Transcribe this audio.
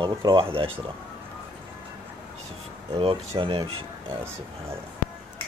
بكرة 1/10. شوف الوقت شلون يمشي، سبحان الله.